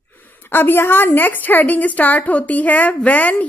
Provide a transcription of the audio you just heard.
अब यहाँ next heading start होती है, व्हेन.